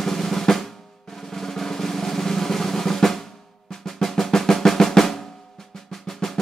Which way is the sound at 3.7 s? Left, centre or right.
Centre.